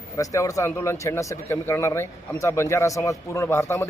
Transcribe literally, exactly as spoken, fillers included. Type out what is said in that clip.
रस्त्यावरचं आंदोलन छेडण्यासाठी कमी करणार नाही. आमचा बंजारा समाज पूर्ण भारतामध्ये.